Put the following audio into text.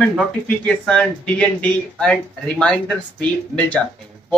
Notification, DND and reminders भी मिल जाते हैं।